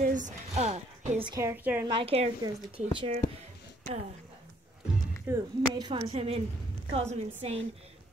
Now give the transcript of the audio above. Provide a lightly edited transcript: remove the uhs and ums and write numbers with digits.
Is his character, and my character is the teacher, who made fun of him and calls him insane.